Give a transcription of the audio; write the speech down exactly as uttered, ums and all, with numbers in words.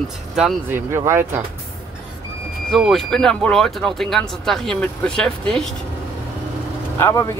Und dann sehen wir weiter. So, ich bin dann wohl heute noch den ganzen Tag hiermit beschäftigt. Aber wie